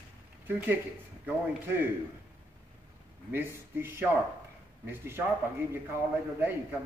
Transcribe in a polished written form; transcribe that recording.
Two tickets going to Misty Sharp. Misty Sharp, I'll give you a call later today. You come.